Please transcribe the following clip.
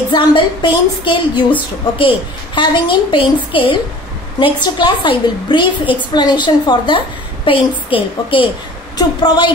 Example, pain scale used. Okay, having in pain scale. Next class I will brief explanation for the pain scale. Okay, to provide.